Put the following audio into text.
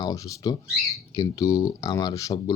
অসুস্থ, কিন্তু আমার সবগুলো।